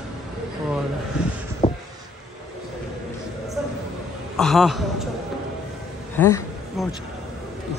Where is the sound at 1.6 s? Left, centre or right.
Centre.